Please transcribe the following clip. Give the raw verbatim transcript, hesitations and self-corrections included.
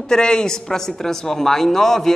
três para se transformar em nove,